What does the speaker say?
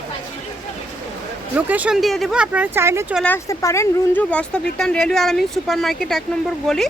Location দিয়ে দেবো, আপনারা চাইলে চলে আসতে পারেন রুঞ্জু বস্ত্রবিতান, রেলওয়ে আলামিন সুপার মার্কেট, 1 নম্বর গলি।